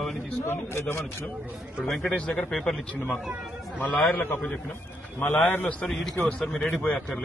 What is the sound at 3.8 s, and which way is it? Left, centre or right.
Speech, left.